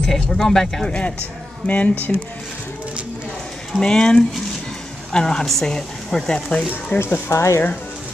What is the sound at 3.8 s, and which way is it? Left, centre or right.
Speech, centre.